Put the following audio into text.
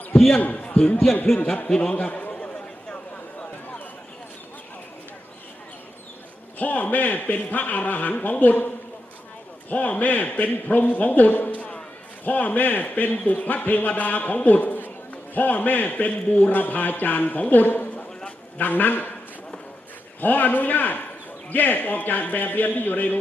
เที่ยงถึงเที่ยงครึ่งครับพี่น้องครับ พ่อแม่เป็นพระอรหันต์ของบุตร พ่อแม่เป็นพรหมของบุตร พ่อแม่เป็นบุพเทวดาของบุตร พ่อแม่เป็นบูรพาจารย์ของบุตร ดังนั้น ขออนุญาตแยกออกจากแบบเรียนที่อยู่ในโรง